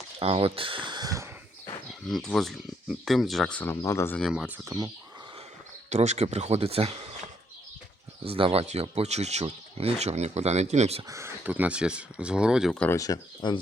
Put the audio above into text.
А от тим Джексоном треба займатися, тому трошки приходиться здавати його по чуть-чуть. Ну нічого, нікуди не дінемося. Тут у нас є з городів, коротше.